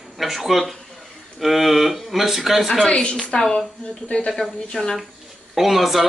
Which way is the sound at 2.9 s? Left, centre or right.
Left.